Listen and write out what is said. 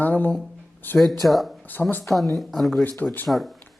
జ్ఞానము, స్వేచ్ఛ సమస్తాన్ని అనుగ్రహిస్తూ వచ్చినాడు.